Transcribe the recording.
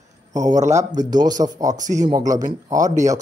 overlap with those of oxyhemoglobin or